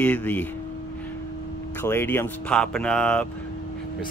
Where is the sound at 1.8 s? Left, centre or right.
Centre.